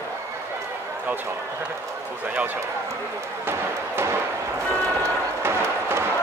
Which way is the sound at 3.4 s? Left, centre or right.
Right.